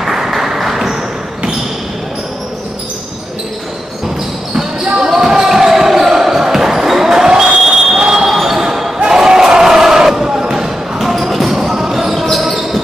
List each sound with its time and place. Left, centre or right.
0.0 s a sound: centre
4.6 s basketball bounce: centre
11.0 s basketball bounce: centre
12.1 s basketball bounce: centre